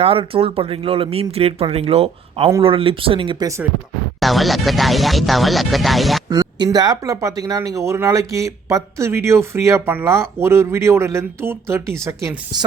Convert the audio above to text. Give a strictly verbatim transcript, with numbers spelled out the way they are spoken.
யாரை ட்ரோல் பண்ணுறீங்களோ இல்லை மீம் கிரியேட் பண்ணுறீங்களோ அவங்களோட லிப்ஸை நீங்கள் பேச வைக்கலாம். இந்த ஆப்பில் பார்த்தீங்கன்னா நீங்கள் ஒரு நாளைக்கு பத்து வீடியோ ஃப்ரீயாக பண்ணலாம். ஒரு ஒரு வீடியோவோட லென்த்தும் தேர்ட்டி செகண்ட்ஸ்.